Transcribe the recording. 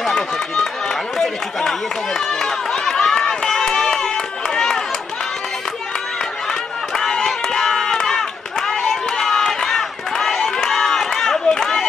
El balón se le chutan ahí, eso es el.